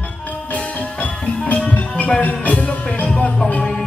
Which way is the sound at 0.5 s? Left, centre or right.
Left.